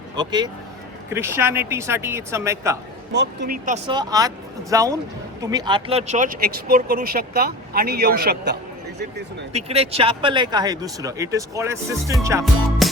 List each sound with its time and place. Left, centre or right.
0.2 s speech: centre
3.1 s speech: right
3.8 s speech: centre; by 9.6 s right
9.6 s speech: centre